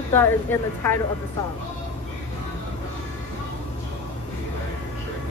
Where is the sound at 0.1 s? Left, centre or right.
Centre.